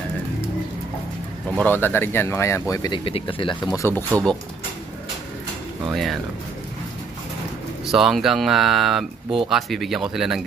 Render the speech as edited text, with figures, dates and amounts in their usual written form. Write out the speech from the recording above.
Pumuronda na rin yan, mga yan. Pumipitik-pitik na sila. Sumusubok-subok. Oh, yan. Oh. So hanggang bukas, bibigyan ko sila ng